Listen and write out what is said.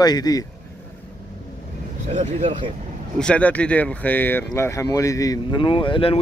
يهديه. سعدات اللي دار الخير. وسعدات اللي داير الخير، الله يرحم والدين.